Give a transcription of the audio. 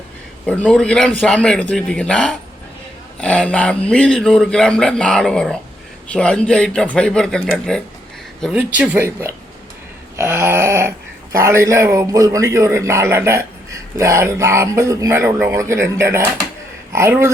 ஒரு 100 கிராம் சாமை எடுத்துக்கிட்டிங்கன்னா நான் மீதி 100 கிராமில் 4 வரும். So 5 item fibre content, rich fibre. காலையில் 9 மணிக்கு ஒரு 4 அடை, இல்லை அது நான் 50க்கு மேலே உள்ளவங்களுக்கு 2 அடை, 60.